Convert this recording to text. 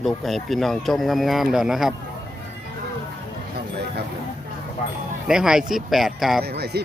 ลูกให้พี่น้องชมงามๆแล้วนะครับ ช่องไหนครับ ในหอย48ครับ ในห้อย